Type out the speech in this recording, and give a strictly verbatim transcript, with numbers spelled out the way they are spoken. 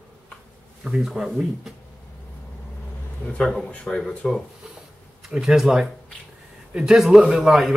I think it's quite weak. It's not got much flavour at all. It tastes like, it tastes a little bit like you've